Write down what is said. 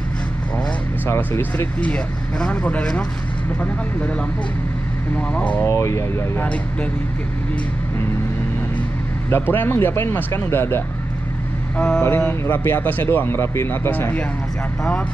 Oh, instalasi listrik. Iya, karena kan kalau udah renov depannya kan nggak ada lampu, ya mau nggak mau. Oh iya. Tarik dari kayak gini. Dapurnya emang diapain Mas? Kan udah ada. Paling rapi atasnya doang, rapiin atasnya. Nah, iya, ngasih atap.